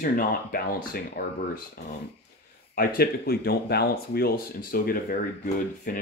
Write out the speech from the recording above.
These are not balancing arbors. I typically don't balance wheels and still get a very good finish.